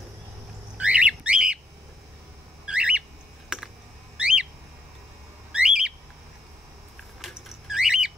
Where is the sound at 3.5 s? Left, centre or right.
Centre.